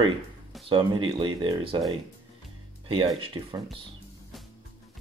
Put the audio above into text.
So immediately there is a pH difference.